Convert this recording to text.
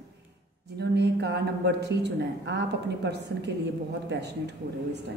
जिन्होंने card number 3 चुना है, आप अपने पर्सन के लिए बहुत पैशनेट हो रहे हो इस टाइम।